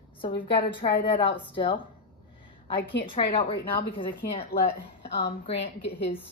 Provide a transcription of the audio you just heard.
So we've got to try that out still. I can't try it out right now because I can't let Grant get his